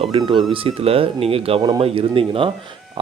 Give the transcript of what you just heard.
அப்படின்ற ஒரு விஷயத்தில் நீங்கள் கவனமாக இருந்தீங்கன்னா.